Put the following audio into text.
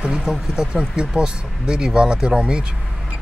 Então aqui tá tranquilo, posso derivar lateralmente.